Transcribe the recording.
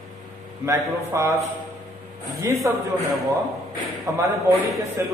Macrophage, ये सब जो है वो हमारे बॉडी के।